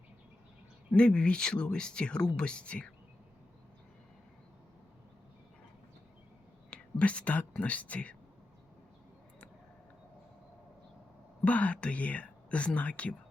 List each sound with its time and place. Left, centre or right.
0.9 s speech: centre
6.7 s speech: centre
11.4 s speech: centre